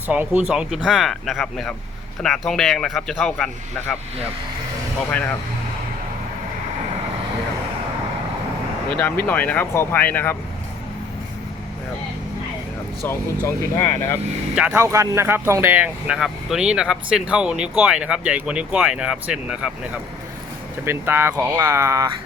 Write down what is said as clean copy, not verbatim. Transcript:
2คูณ2.5นะครับนะครับ ขนาดทองแดงนะครับจะเท่ากันนะครับนี่ครับ ขออภัยนะครับ นี่ครับ มือดำนิดหน่อยนะครับ ขออภัยนะครับ นะครับ นะครับ2คูณ2.5นะครับ จะเท่ากันนะครับทองแดงนะครับ ตัวนี้นะครับเส้นเท่านิ้วก้อยนะครับ ใหญ่กว่านิ้วก้อยนะครับ เส้นนะครับนะครับ จะเป็นตาของ